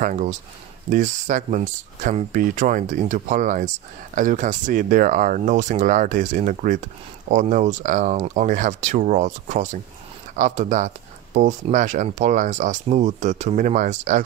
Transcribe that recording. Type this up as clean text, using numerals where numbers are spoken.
Triangles. These segments can be joined into polylines. As you can see, there are no singularities in the grid. All nodes only have two rods crossing. After that, both mesh and polylines are smoothed to minimize.